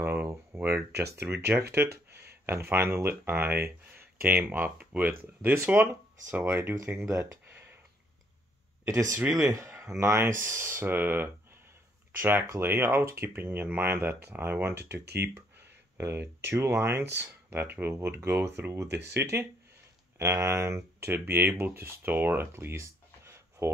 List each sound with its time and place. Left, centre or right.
0.0 s speech: right
1.8 s speech: right
9.3 s speech: right
16.0 s speech: right